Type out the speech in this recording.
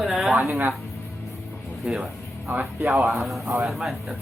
ขออันหนึ่งนะ โอ้โหเท่ว่ะ เอาไหมพี่เอาอ่ะเอาไหม ไม่จะ